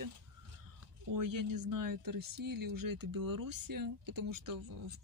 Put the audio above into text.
Ой, я не знаю, это Россия или уже это Белоруссия, потому что в